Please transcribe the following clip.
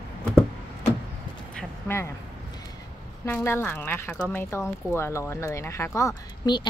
ถัดมา นั่งด้านหลังนะคะ ก็ไม่ต้องกลัวร้อนเลยนะคะ ก็มี